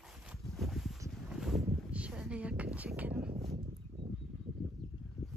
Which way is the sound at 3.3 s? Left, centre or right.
Centre.